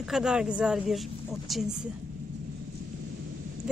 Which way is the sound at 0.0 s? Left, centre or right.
Centre.